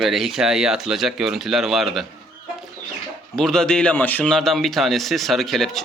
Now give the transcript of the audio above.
Böyle hikayeye atılacak görüntüler vardı. Burada değil ama şunlardan bir tanesi sarı kelepçe.